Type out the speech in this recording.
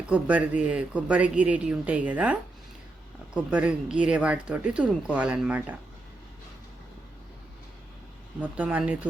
కొబ్బరి గీరేటివి ఉంటాయి కదా, కొబ్బరి గీరే వాటితోటి తురుముకోవాలన్నమాట. మొత్తం అన్ని.